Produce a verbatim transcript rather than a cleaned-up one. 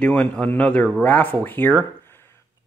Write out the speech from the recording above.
Doing another raffle here.